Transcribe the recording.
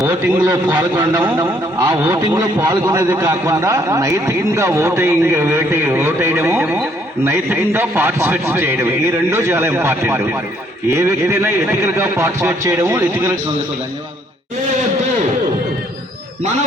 Voting లో పాల్గొనడం, ఆ ఓటింగ్ లో పాల్గొనేది కాకుండా నైతికంగా ఓటేయడము, నైతికంగా పార్టిసిపేట్ చేయడం, ఈ రెండు చాలా ఇంపార్టెంట్. ఏ వ్యక్తి అయినా ఎథికల్ గా పార్టిసిపేట్ చేయడము, ఎథికల్. ధన్యవాదాలు. మన.